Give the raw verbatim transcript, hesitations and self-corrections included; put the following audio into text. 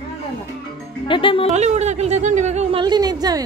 ಎಡ್ಡೆ ಹಾಲಿವುಡ್ ದಕಲ್ ತಂಡಿ ಇವಾಗ ಮಲ್ದಿನ ಇಜ್ಜಾವೆ.